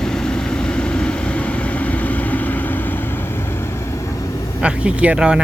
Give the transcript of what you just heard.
อ่ะขี้เกียจรอ